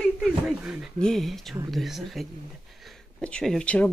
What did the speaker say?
И ты зайди. Не, я что буду я заходить? Да? А что, я вчера